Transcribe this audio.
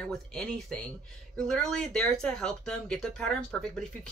With anything. You're literally there to help them get the pattern perfect, but if you